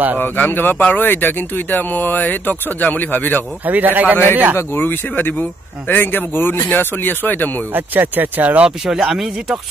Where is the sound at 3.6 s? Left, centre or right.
Right.